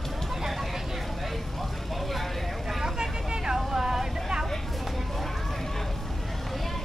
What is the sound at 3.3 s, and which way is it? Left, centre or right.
Vehicle, right.